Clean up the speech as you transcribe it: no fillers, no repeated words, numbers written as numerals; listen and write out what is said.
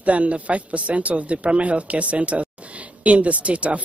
Than 5% of the primary healthcare centers in the state are